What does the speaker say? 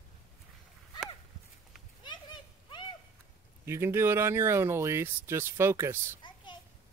You can do it on your own, Elise. Just focus. Okay.